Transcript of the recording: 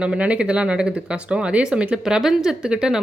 நம்ம நினைக்கிறதெல்லாம் நடக்கிறது கஷ்டம். அதே சமயத்தில் பிரபஞ்சத்துக்கிட்ட.